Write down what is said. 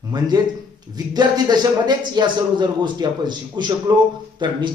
म्हणजेच विद्यार्थी दशेमध्येच या सर्व जर गोष्टी आपण शिकू शकलो तर.